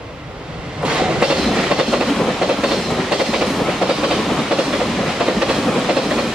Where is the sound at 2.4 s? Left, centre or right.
Centre.